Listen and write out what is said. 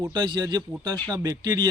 પોટાશિયા જે પોટાશના બેક્ટેરિયા.